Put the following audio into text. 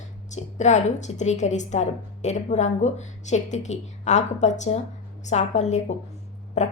చిత్రాలు చిత్రీకరిస్తారు. ఎరుపు రంగు శక్తికి, ఆకుపచ్చ సాఫల్యకు.